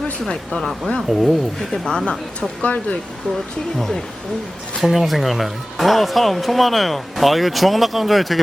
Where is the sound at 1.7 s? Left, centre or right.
Centre.